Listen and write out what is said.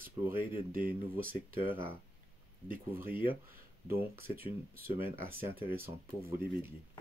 Explorer, des nouveaux secteurs à découvrir. Donc, c'est une semaine assez intéressante pour vous les béliers.